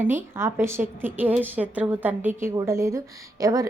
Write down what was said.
ఆపే శక్తి ఏ శత్రువు తండ్రికి కూడా లేదు. ఎవరు.